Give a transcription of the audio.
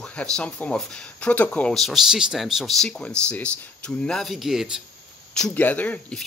have some form of protocols or systems or sequences to navigate together, if